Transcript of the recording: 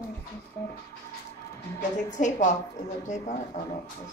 You gotta take the tape off. Is there tape on it? Oh no.